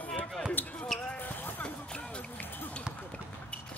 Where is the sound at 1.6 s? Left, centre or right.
Left.